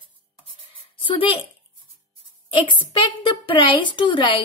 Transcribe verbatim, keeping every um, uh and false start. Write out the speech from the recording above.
So they expect the price to rise.